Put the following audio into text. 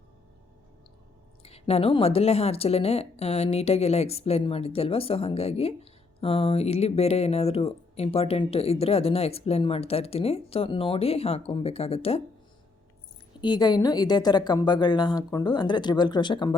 ನಾನು ಮೊದಲನೇ ಆರ್ಚಲ್ಲೇ ನೀಟಾಗೆಲ್ಲ ಎಕ್ಸ್ಪ್ಲೈನ್ ಮಾಡಿದ್ದೆ ಅಲ್ವಾ, ಸೊ ಹಾಗಾಗಿ ಇಲ್ಲಿ ಬೇರೆ ಏನಾದರೂ ಇಂಪಾರ್ಟೆಂಟ್ ಇದ್ದರೆ ಅದನ್ನು ಎಕ್ಸ್ಪ್ಲೈನ್ ಮಾಡ್ತಾ ಇರ್ತೀನಿ. ಸೊ ನೋಡಿ ಹಾಕ್ಕೊಬೇಕಾಗತ್ತೆ. ಈಗ ಇನ್ನು ಇದೇ ಥರ ಕಂಬಗಳನ್ನ ಹಾಕ್ಕೊಂಡು, ಅಂದರೆ ತ್ರಿಬಲ್ ಕ್ರೋಶ ಕಂಬ.